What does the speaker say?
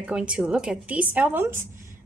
Going to look at these albums.